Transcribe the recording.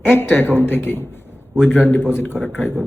একটা অ্যাকাউন্ট থেকেই withdraw deposit করার ট্রাই করবেন।